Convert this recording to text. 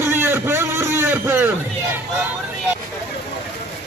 உறுதியேற்போம், உறுதியேற்போம்.